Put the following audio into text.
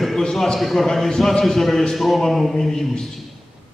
Козацьких організацій зареєстровано в Мін'юсті.